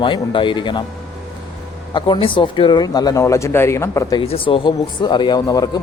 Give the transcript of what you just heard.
ഉണ്ടായിരിക്കണം. അക്കൗണ്ടിംഗ് സോഫ്റ്റ്വെയറുകൾ നല്ല നോളജ് ഉണ്ടായിരിക്കണം. പ്രത്യേകിച്ച് സോഹോ ബുക്സ് അറിയാവുന്നവർക്ക്.